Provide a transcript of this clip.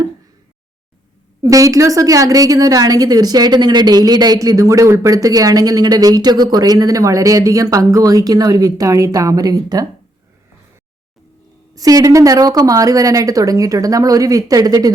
Weight loss ഒക്കെ ആഗ്രഹിക്കുന്നവരാണെങ്കിൽ തീർച്ചയായിട്ടും നിങ്ങളുടെ ഡെയിലി ഡയറ്റിൽ ഇതും കൂടെ ഉൾപ്പെടുത്തുകയാണെങ്കിൽ നിങ്ങളുടെ വെയിറ്റ് ഒക്കെ കുറയുന്നതിന് വളരെയധികം പങ്ക് വഹിക്കുന്ന ഒരു വിത്താണ് ഈ താമര വിത്ത്. സീഡിന്റെ നിറമൊക്കെ മാറി വരാനായിട്ട് തുടങ്ങിയിട്ടുണ്ട്. നമ്മൾ ഒരു വിത്ത് എടുത്തിട്ട്